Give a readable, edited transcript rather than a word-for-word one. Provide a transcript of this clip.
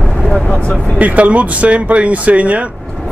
Il Talmud sempre insegna.